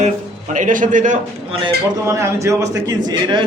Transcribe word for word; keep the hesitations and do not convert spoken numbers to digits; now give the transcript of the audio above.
মানে এটার সাথে এটা মানে বর্তমানে আমি যে অবস্থায় কিনছি এটা।